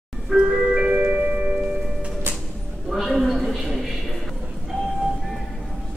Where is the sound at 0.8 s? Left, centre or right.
Right.